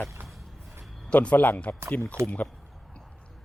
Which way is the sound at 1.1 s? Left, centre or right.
Left.